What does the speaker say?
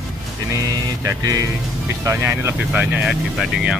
Ini jadi pistonnya ini lebih banyak ya dibanding yang